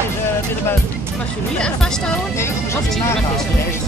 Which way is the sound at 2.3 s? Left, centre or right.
Left.